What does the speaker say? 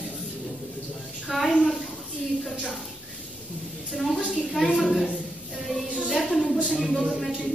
Kajmak i kačavnik. Crnogorski kajmak je izuzetan ukusan i bogat mlečnim.